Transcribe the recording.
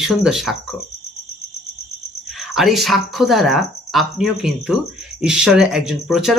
সুন্দর সাক্ষ্য। আর এই সাক্ষ্য দ্বারা আপনিও কিন্তু ঈশ্বরের একজন প্রচার।